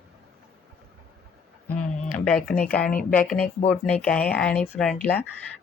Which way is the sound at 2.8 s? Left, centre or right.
Left.